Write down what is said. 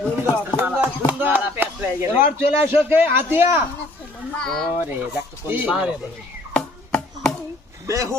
সুন্দর সুন্দর সুন্দর। এবার চলে আসো কে? আতিয়া। ওরে দেখ তো কোন। বেহু।